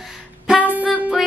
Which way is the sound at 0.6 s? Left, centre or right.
Right.